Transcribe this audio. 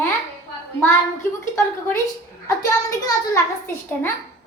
হ্যাঁ, মার মুখে মুখে তর্ক করিস, আর তুই আমাদেরকে নজর লাগাচ্ছিস কেন?